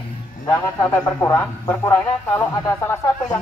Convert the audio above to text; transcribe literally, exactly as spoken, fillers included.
Jangan sampai berkurang. Berkurangnya kalau ada salah satu yang